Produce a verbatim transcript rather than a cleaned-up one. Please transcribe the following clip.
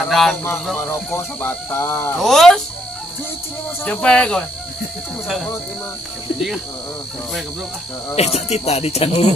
Dan Maroko sabatang. Terus Cicing mah. Cepet kok. Cicing masalah kolot ieu mah. Anjing. Heeh. Cepet goblok. Heeh. Eh, tadi tadi can.